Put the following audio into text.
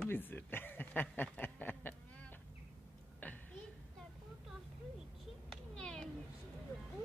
Misin? Biz de burada su içip.